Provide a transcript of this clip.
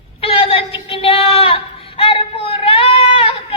माझा चिकन्या, अरे पोरा.